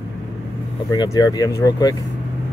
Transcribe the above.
I'll bring up the RPMs real quick.